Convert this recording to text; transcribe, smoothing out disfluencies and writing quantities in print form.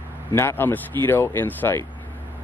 Not a mosquito in sight.